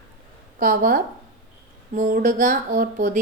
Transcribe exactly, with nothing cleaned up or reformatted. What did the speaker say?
Cover, മൂടുക or പൊതി.